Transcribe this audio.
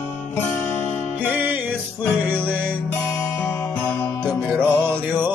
He is willing to meet all your